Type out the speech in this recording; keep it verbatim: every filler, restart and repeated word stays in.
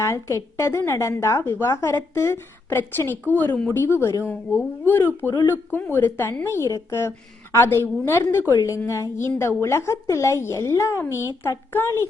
கெட்டது நடந்தா விவாகரத்து பிரச்சனைக்கு ஒரு முடிவு வரும். ஒவ்வொரு பொருளுக்கும் ஒரு தன்மை இருக்கு, அதை உணர்ந்து கொள்ளுங்க. இந்த உலகத்துல எல்லாமே தற்காலிக.